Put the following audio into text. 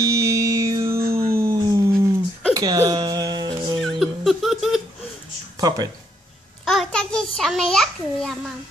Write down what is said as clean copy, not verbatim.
Puppet. O, takie same jak ja mam.